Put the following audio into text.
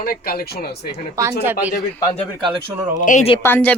অনেক কালেকশন আছে এখানে। পিছনে পাঞ্জাবির। পাঞ্জাবির কালেকশনের অভাব নেই এই যে আমাদের। পাঞ্জাবি।